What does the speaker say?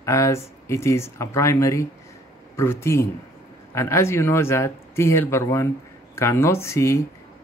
as it is a primary protein. And as you know that T helper 1 cannot see.